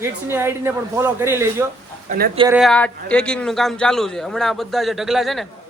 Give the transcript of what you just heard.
કિડ્સની આઈડીને પણ ફોલો કરી લેજો. અને અત્યારે આ ટેગિંગનું કામ ચાલુ છે. હમણાં બધા જે ઢગલા છે ને.